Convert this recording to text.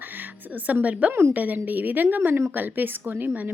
సందర్భం ఉంటుందండి. ఈ విధంగా మనము కలిపేసుకొని మనం.